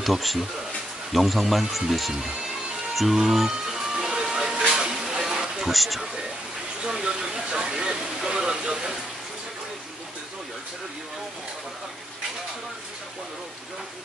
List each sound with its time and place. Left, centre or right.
0.0 s speech: centre
2.9 s music: centre
5.7 s speech: centre
7.0 s a sound: centre